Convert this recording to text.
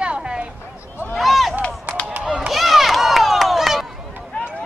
Go, hey. Yes! Yes!